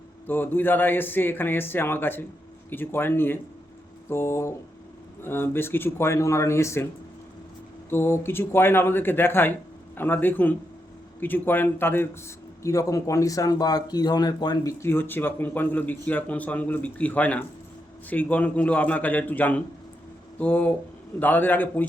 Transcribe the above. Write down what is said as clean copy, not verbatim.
তো দুই দাদা এসছে, এখানে এসছে আমার কাছে কিছু কয়েন নিয়ে। তো বেশ কিছু কয়েন ওনারা নিয়ে এসছেন। তো কিছু কয়েন আপনাদেরকে দেখাই, আপনারা দেখুন কিছু কয়েন তাদের কী রকম কন্ডিশান বা কী ধরনের কয়েন বিক্রি হচ্ছে বা কোন কয়েনগুলো বিক্রি হয়, কোন কয়েনগুলো বিক্রি হয় না, সেই কয়েনগুলো আপনার কাছে একটু জানুন। তো দাদাদের আগে পরিচয়।